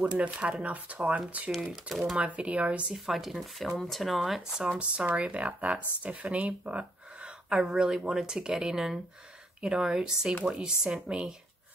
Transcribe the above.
Wouldn't have had enough time to do all my videos if I didn't film tonight. So I'm sorry about that, Stephanie, but I really wanted to get in and, you know, see what you sent me.